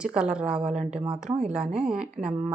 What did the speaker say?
Colour రావాలంటే మాత్రం ఇలానే నెమ్మది.